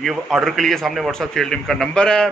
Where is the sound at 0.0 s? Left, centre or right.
Centre.